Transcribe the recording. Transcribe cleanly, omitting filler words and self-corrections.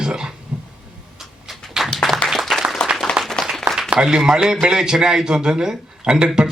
Sir. ಅಲ್ಲಿ ಮಳೆ ಬೆಳೆ ಚೆನ್ನಾಗಾಯಿತು ಅಂತಂದರೆ 100%.